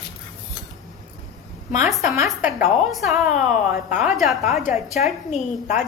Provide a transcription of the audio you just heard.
मस्त मस्त डोसा, ताजा ताजा चटनी, ताजा।